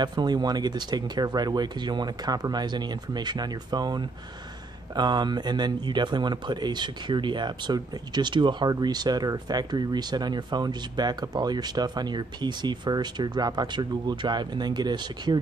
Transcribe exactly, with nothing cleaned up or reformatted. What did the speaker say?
Definitely want to get this taken care of right away because you don't want to compromise any information on your phone. Um, and then you definitely want to put a security app. So just do a hard reset or a factory reset on your phone. Just back up all your stuff on your P C first, or Dropbox or Google Drive, and then get a security